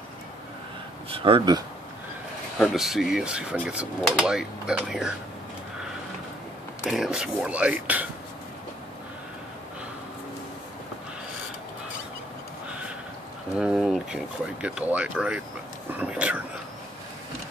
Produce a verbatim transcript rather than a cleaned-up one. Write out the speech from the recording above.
It's hard to hard to see. Let's see if I can get some more light down here. And some more light. I can't quite get the light right, but let me turn the